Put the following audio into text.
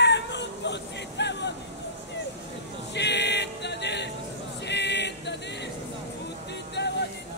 Mutu cittadini, cittadini, cittadini, tutti.